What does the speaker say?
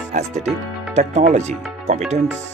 Aesthetic, technology, competence.